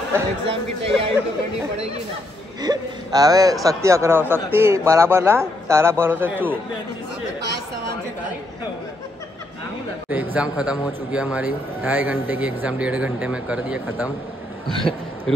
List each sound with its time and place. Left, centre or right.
0.5 s speech: centre
2.6 s a man's voice: centre
10.3 s a man's voice: centre